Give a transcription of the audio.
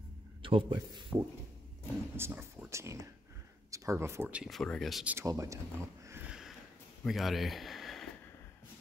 12 by 4. It's not a 14. It's part of a 14 footer, I guess. It's 12 by 10 though. We got a